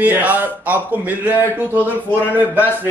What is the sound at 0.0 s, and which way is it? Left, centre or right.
A man's voice, right.